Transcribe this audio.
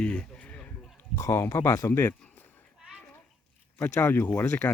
ของพระบาทสมเด็จ พระเจ้าอยู่หัวรัชกาล